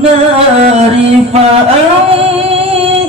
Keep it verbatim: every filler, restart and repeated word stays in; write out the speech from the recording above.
النار.